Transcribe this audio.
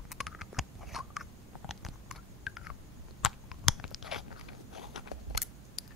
(no speech)